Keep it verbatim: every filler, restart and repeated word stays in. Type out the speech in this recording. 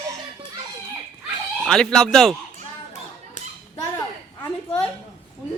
আলিফ, লাভ দাও। দাঁড়াও, আমি কই।